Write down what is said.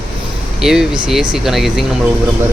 ABBC ஏசிக்கான guessing number கொடுக்குறேன் பாருங்கள்.